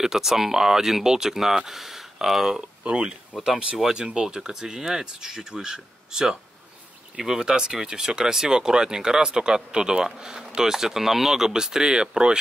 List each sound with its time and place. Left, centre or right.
0.0 s speech: centre
2.8 s speech: centre